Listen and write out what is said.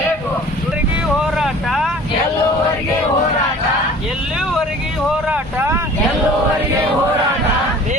ಹೋರಾಟ, ಎಲ್ಲಿವರೆಗೆ ಹೋರಾಟ?